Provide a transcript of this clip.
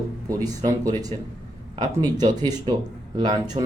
পরিশ্রম করেছেন। আপনি যথেষ্ট লাঞ্ছনা।